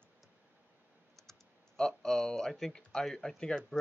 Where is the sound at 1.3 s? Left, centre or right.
Centre.